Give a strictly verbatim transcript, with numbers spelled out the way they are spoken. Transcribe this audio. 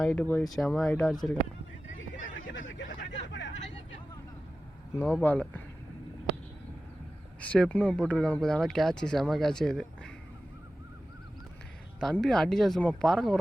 Height போய் செம ஹைட்டாக அடிச்சிருக்கான். நோ பால் ஸ்டெப்னு போட்டிருக்கான். ஆனால் கேட்சு செம கேட்சு இது. தம்பி அடிச்சா சும்மா பறக்க.